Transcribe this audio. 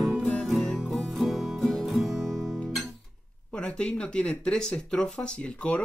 Me confortará. Bueno, este himno tiene tres estrofas y el coro.